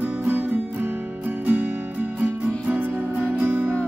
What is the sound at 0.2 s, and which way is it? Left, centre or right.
Music, right.